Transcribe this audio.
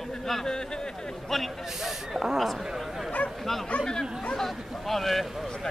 Ah.